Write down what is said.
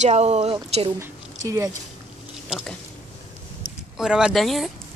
O cerume? Ciliegia. Ok. Ora va Daniele.